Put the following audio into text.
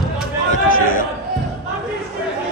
Ara köşeye.